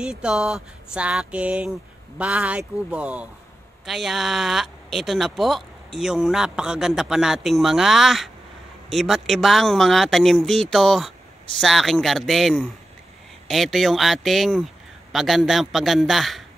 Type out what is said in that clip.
Dito sa aking bahay kubo. Kaya ito na po yung napakaganda pa nating mga iba't ibang mga tanim dito sa aking garden. Ito yung ating pagandang paganda.